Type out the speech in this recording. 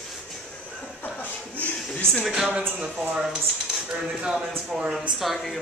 Have you seen the comments in the forums, or in the comments forums, talking